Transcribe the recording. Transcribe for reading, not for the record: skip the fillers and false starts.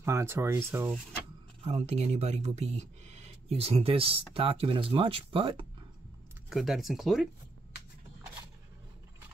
Explanatory, so I don't think anybody will be using this document as much, but good that it's included.